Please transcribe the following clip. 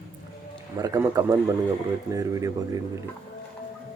மறக்காமல் கமெண்ட் பண்ணுங்கள் ப்ரோ, எத்தனை பேர் வீடியோ பார்க்குறீங்கன்னு சொல்லி.